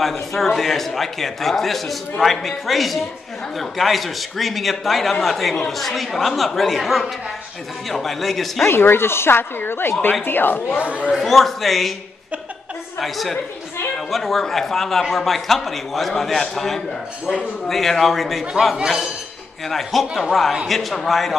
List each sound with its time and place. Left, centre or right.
0.0 s a man's voice: centre
8.6 s speech: left
10.8 s speech: right
11.1 s a man's voice: centre
13.0 s a man's voice: centre
19.6 s a man's voice: centre